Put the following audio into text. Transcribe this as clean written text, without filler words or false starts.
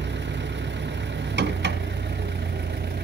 (no speech)